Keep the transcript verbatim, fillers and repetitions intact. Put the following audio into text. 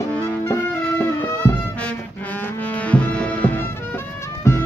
(no speech)